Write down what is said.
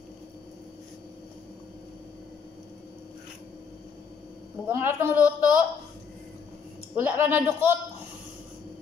Ug ang atong luto, wala ra na dukot.